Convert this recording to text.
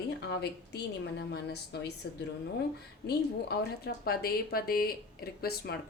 ಆ ವ್ಯಕ್ತಿ ನಿಮ್ಮನ್ನು ಮನಸ್ಸು ನೋಯಿಸಿದ್ರು ನೀವು ಅವ್ರ ಹತ್ರ ಪದೇ ಪದೇ ರಿಕ್ವೆಸ್ಟ್ ಮಾಡ್ಕೊಂಡು.